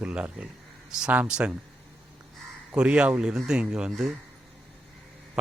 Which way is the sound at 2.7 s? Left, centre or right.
Centre.